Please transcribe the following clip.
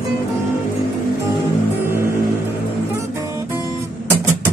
(no speech)